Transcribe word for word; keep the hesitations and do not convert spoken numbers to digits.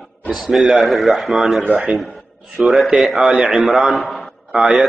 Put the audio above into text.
Bismillahirrahmanirrahim. Sureti Ali İmran ayet.